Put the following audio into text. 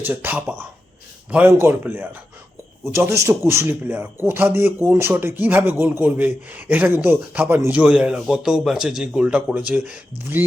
থাপা ভয়ঙ্কর প্লেয়ার, যথেষ্ট কুশলী প্লেয়ার। কোথা দিয়ে কোন শটে কীভাবে গোল করবে এটা কিন্তু থাপা নিজেও জানে না। গত ম্যাচে যে গোলটা করেছে,